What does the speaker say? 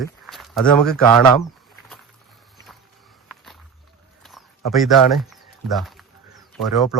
അത് നമുക്ക് കാണാം. അപ്പോൾ ഇതാണ് ഇതാ ഓരോ.